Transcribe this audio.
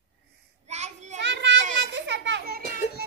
Sir, राजला दिसत आहे.